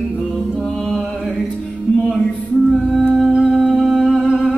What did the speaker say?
The light, my friend.